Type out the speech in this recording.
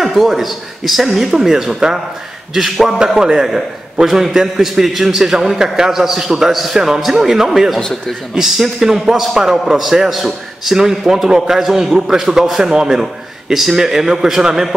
Mentores. Isso é mito mesmo, tá? Discordo da colega, pois não entendo que o Espiritismo seja a única casa a se estudar esses fenômenos. E não mesmo. Com certeza não. E sinto que não posso parar o processo se não encontro locais ou um grupo para estudar o fenômeno. Esse é meu questionamento.